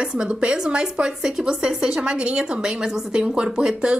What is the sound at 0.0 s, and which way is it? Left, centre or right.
A woman's voice, centre.